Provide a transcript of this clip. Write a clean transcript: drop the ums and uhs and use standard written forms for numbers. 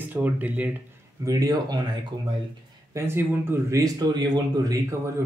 Restore delete video on iQOO mobile. When you want to restore, you want to recover your